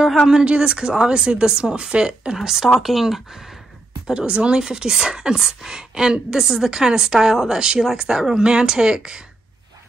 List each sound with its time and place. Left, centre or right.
0.0 s a sound: centre
0.3 s speech: centre
4.1 s speech: right